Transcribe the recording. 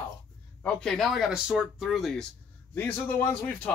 Okay, now I got to sort through these. These are the ones we've talked.